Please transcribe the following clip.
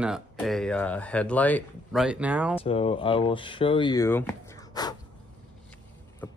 A headlight right now. So I will show you the